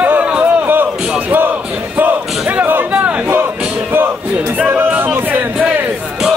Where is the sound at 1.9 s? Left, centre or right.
Right.